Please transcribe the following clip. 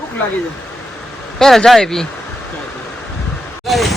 ભૂખ લાગી છે. પહેલા જાય પી.